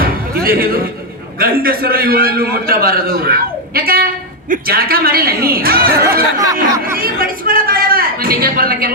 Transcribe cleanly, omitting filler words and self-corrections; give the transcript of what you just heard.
ಇದೇನಿದು? ಗಂಡಸರು ಇವಳನ್ನು ಮುಟ್ಟಬಾರದು. ಯಾಕ? ಜಳಕ ಮಾಡಿಲ್ಲ ನೀ? ಬಡಿಸ್ಕೊಳ್ಳ ಬಾಳವ. ಮತ್ತೆ ಹಿಂಗ್ಯಾಕ್ ಬರ್ಲಕ್ಕೆ?